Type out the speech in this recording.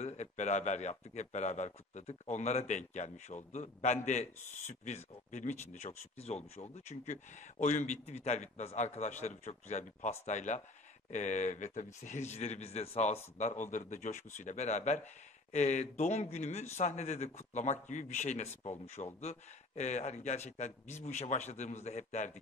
Hep beraber yaptık, hep beraber kutladık. Onlara denk gelmiş oldu. Ben de sürpriz, benim için de çok sürpriz olmuş oldu. Çünkü oyun bitti, biter bitmez arkadaşlarım çok güzel bir pastayla ve tabii seyircilerimiz de sağ olsunlar, onların da coşkusuyla beraber doğum günümü sahnede de kutlamak gibi bir şey nasip olmuş oldu. Hani gerçekten biz bu işe başladığımızda hep derdik.